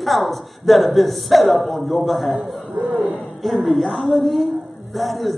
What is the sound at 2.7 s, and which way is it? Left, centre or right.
Speech, right.